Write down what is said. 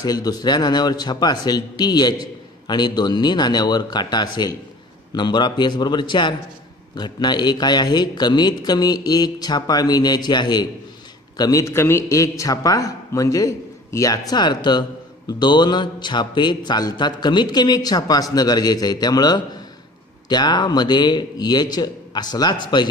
असेल, दुसऱ्या नाण्यावर छापा असेल TH आणि दोन्ही नाण्यावर काटा असेल. Number of S बरोबर 4. घटना ए काय आहे? कमीत कमी एक छापा मिळण्याची आहे. कमीत कमी एक छापा म्हणजे याचा अर्थ दोन छापे चालतात, कमीत कमी एक छापा असणं गरजेचं आहे, त्यामुळं त्यामध्ये एच असलाच पाहिजे.